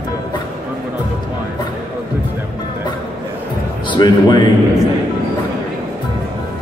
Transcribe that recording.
When I got mine, I was literally that. Sven Wang.